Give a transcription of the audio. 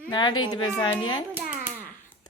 Neredeydi bezelye? Burada.